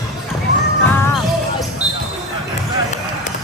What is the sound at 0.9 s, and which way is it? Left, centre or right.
Jingle bell, centre.